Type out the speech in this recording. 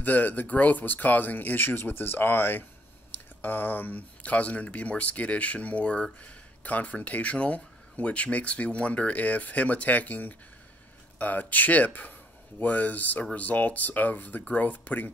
The growth was causing issues with his eye, causing him to be more skittish and more confrontational, which makes me wonder if him attacking Chip was a result of the growth putting